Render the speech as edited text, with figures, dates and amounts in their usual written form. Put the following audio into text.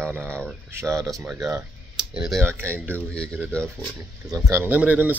An hour. Rashad, that's my guy. Anything I can't do, he'll get it done for me because I'm kind of limited in this.